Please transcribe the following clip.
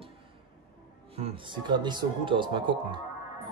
Sieht gerade nicht so gut aus. Mal gucken.